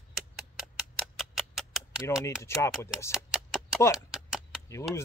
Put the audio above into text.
You don't need to chop with this. But you lose